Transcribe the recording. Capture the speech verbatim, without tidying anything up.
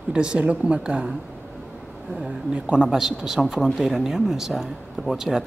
Ida seluk maka ne kona ba situação fronteira nian sa te pode ser.